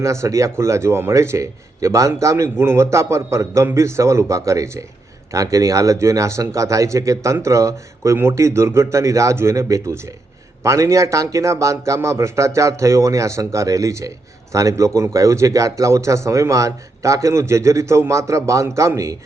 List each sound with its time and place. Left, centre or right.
0.0 s a man's voice: right